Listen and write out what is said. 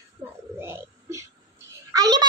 Malay.